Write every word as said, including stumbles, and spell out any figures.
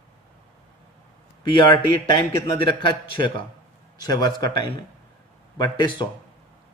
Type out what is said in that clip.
P R T time कितना दे रखा है, छह का, छह वर्ष का टाइम है, बट्टे सौ।